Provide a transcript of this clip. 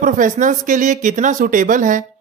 Professionals के लिए कितना सूटेबल है।